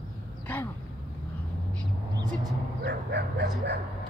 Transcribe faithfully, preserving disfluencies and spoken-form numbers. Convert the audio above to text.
Cairo. Sit. Sit.